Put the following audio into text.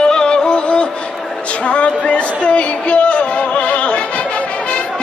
Trumpets they go.